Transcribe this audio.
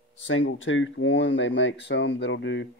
single tooth one. They make some that'll do